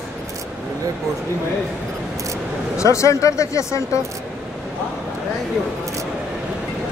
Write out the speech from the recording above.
Sir centre देखिए, centre. Thank you.